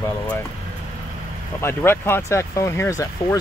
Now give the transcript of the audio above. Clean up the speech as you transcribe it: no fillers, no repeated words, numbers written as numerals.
By the way. But my direct contact phone here is at 4.